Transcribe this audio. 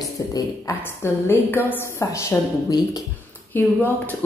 Yesterday at the Lagos Fashion Week, he rocked.